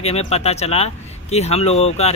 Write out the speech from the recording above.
कि हमें पता चला कि हम लोगों का।